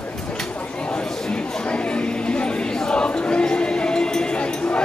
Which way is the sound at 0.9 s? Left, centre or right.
Centre.